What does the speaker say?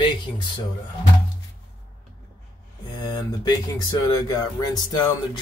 Baking soda. And the baking soda got rinsed down the